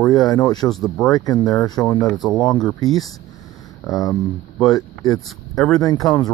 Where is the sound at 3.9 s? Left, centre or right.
Centre.